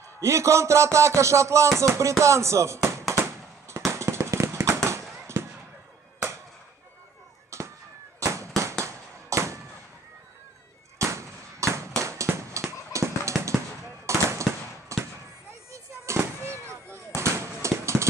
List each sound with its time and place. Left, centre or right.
0.2 s a man's voice: right
3.9 s firecracker: right
7.5 s fireworks: right
8.2 s a sound: right
11.0 s firecracker: right
12.9 s a sound: right
14.0 s fireworks: right
16.2 s fireworks: right